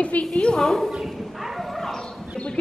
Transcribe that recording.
Feet do you own? I don't know. If we could.